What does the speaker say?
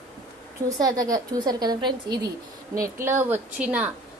చూసారు కదా ఫ్రెండ్స్, ఇది నెట్లో వచ్చిన.